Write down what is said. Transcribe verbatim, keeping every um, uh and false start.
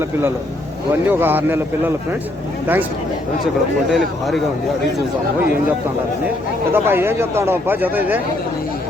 పిల్లలు ఇవన్నీ ఒక ఆరు నెలల పిల్లలు friends. Thanks friends. ఇక్కడ పొట్టేలు భారీగా ఉంది, అడిగి చూసాము ఏం చెప్తున్నారని. పెద్దప్ప, ఏం చెప్తాడు అప్ప జత ఇదే?